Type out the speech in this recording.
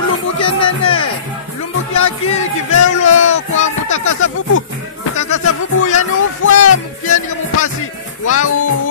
Lumbu kia nene, lumbu kiaki kiveulo kwa Mbuta Kasa-Vubu. Mbuta Kasa-Vubu yani ufwa mu kiendika mu mpasi. Wau